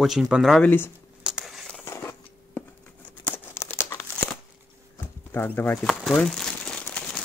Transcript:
Очень понравились. Так, давайте вскроем.